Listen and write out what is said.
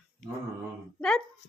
No, no, no.